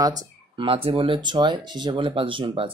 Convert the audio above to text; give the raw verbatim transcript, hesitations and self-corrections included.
পাঁচ, মাঝে বলে ছয়, শেষে বলে পাঁচ দশমিক পাঁচ।